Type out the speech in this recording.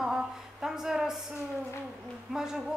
А там зараз майже.